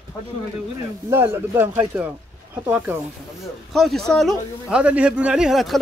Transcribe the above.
لا لا باباهم خيتو، حطوا هكا خوتي. الصالو هذا اللي هبلونا عليه راه دخل.